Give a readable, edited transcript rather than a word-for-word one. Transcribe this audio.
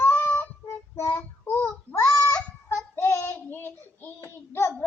Все у вас хатині і добро.